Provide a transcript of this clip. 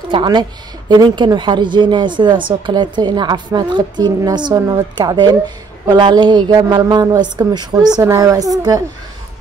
Kacnay. Idinkan waxaa rajeynaya sidaas oo kaleeto inaa caafimaad qabtiin, inaa soo nabad kacdeen. Walaalahayga, maalmahan waa iska mashquulsanayo, waa iska.